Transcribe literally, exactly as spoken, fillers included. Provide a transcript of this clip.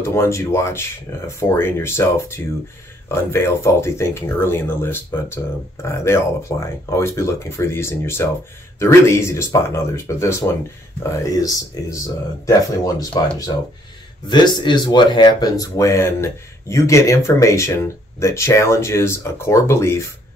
The ones you'd watch uh, for in yourself to unveil faulty thinking early in the list, but uh, uh, they all apply. Always be looking for these in yourself. They're really easy to spot in others, but this one uh, is, is uh, definitely one to spot in yourself. This is what happens when you get information that challenges a core belief.